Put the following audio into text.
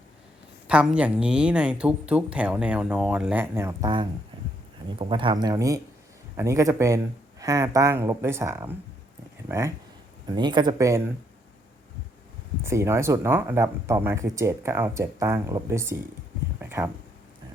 ทำอย่างนี้ในทุกๆแถวแนวนอนและแนวตั้ง อันนี้ผมก็ทำแนวนี้ อันนี้ก็จะเป็น 5 ตั้งลบด้วย 3 เห็นไหมอันนี้ก็จะเป็น 4 น้อยสุดเนาะ อันดับต่อมาคือ 7 ก็เอา 7 ตั้งลบด้วย 4 เห็นไหมครับ